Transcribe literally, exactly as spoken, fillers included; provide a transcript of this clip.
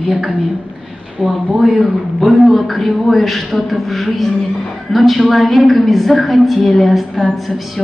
Веками. У обоих было кривое что-то в жизни, но человеками захотели остаться все.